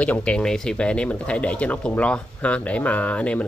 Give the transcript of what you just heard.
Cái dòng kèn này thì về anh em mình có thể để trên nóc thùng loa ha, để mà anh em mình.